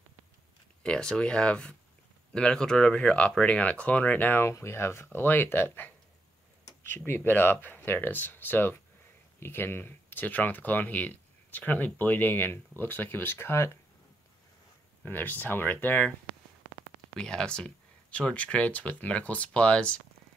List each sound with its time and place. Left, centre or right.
0.8 s speech: centre
4.5 s speech: left
7.1 s speech: left
15.0 s speech: left
17.1 s speech: centre